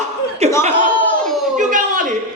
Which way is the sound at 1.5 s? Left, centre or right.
Right.